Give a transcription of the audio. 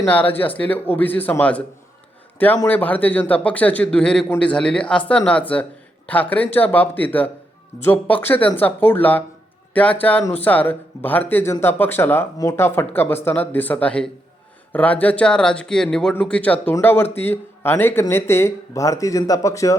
नाराजी असलेले ओबीसी समाज, त्यामुळे भारतीय जनता पक्षाची दुहेरी कोंडी झालेली असतानाच ठाकरेंच्या बाबतीत जो पक्ष त्यांचा फोडला त्याच्यानुसार भारतीय जनता पक्षाला मोठा फटका बसताना दिसत आहे. राज्याच्या राजकीय निवडणुकीच्या तोंडावरती अनेक नेते भारतीय जनता पक्ष.